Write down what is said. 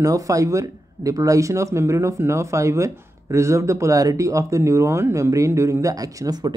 Nerve fiber, depolarization of membrane of nerve fiber reserve the polarity of the neuron membrane during the action of potential.